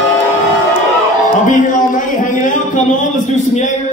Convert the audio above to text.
I'll be here all night hanging out. Come on, let's do some Jaeger.